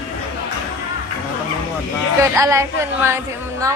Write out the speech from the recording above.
เราต้องได้นวดบ้าง เกิดอะไรขึ้นมาถึงน้อง